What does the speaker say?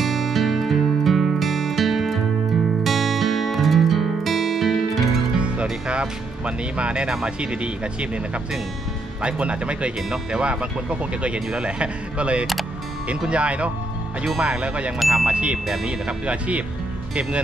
สวัสดีครับ วันนี้มาแนะนำอาชีพดีๆอีกอาชีพหนึ่งนะครับ ซึ่งหลายคนอาจจะไม่เคยเห็นเนาะแต่ว่าบางคนก็คงจะเคยเห็นอยู่แล้วแหละ ก็เลย เห็นคุณยายเนาะอายุมากแล้วก็ยังมาทำอาชีพแบบนี้อยู่นะครับคืออาชีพเก็บเงิน